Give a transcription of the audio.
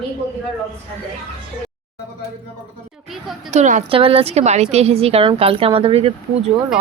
তো রাত্রেবেলা আজকে বাড়িতে এসেছি, কারণ কালকে আমাদের বাড়িতে পুজো।